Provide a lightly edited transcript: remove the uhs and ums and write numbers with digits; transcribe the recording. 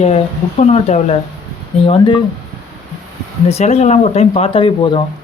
Book பண்ண தேவையில்ல, நீங்கள் வந்து இந்த சிலைகள்லாம் ஒரு டைம் பார்த்தாவே போதும்.